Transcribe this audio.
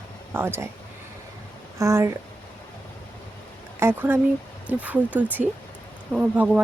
পাওয়া যায়। আর এখন আমি ফুল তুলছি ভগবান।